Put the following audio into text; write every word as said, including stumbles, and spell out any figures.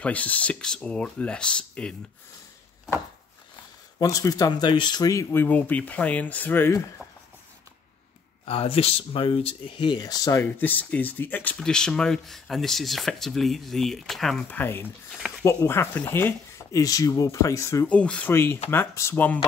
Place a six or less in. Once we've done those three, we will be playing through uh, this mode here. So this is the expedition mode, and this is effectively the campaign. What will happen here is you will play through all three maps one by